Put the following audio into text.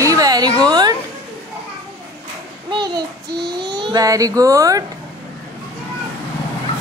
Very good. Mirchi. Very good.